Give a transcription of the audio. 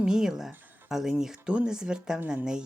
Вміла, але ніхто не звертав на неї.